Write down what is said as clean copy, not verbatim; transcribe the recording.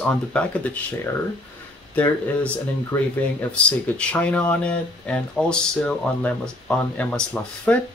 On the back of the chair, there is an engraving of Sega China on it, and also on Emma's Lafette,